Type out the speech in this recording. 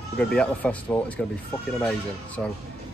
We're going to be at the festival. It's going to be fucking amazing. So.